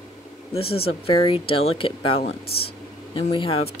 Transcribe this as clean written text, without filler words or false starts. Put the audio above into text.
This is a very delicate balance, and we have